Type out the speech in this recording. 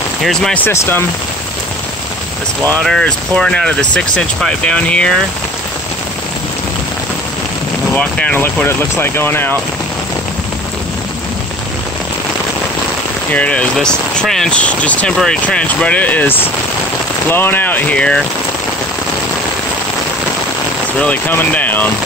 Here's my system. This water is pouring out of the 6-inch pipe down here. We'll walk down and look what it looks like going out. Here it is, this trench, just temporary trench, but it is flowing out here. It's really coming down.